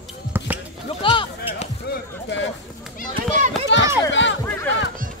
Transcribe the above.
Look up. Good pass.